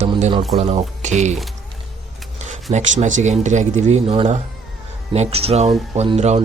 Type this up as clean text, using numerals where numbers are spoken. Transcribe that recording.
ಮುಂದೆ ನೋಡ್ಕೊಳ್ಳೋಣ. Okay, next ಮ್ಯಾಚಿಗೆ entry ಆಗಿದ್ದೀವಿ, ನೋಡೋಣ. ನೆಕ್ಸ್ಟ್ ರೌಂಡ್, ಒಂದು ರೌಂಡ್.